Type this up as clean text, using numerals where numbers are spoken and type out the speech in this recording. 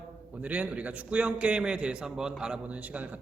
오늘은 우리가 축구형 게임에 대해서 한번 알아보는 시간을 갖도록.